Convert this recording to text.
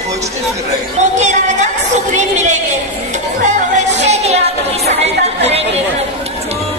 खोजते फिर रहे हैं। के राजा सुग्रीव मिलेंगे, वह अवश्य ही आपकी सहायता करेंगे।